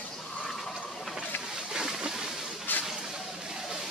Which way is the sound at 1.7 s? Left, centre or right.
Centre.